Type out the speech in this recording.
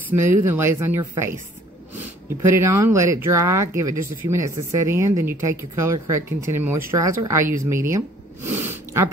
Smooth and lays on your face. You put it on, let it dry, give it just a few minutes to set in. Then you take your color correcting tinted moisturizer. I use medium. I